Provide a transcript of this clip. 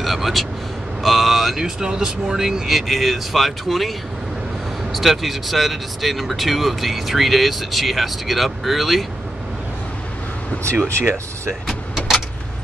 That much. New snow this morning. It is 5:20. Stephanie's excited. It's day number 2 of the 3 days that she has to get up early. Let's see what she has to say.